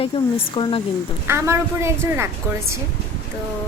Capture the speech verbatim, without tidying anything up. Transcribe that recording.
কেউ মিস করো না কিন্তু। আমার উপরে একজন রাগ করেছে, তো।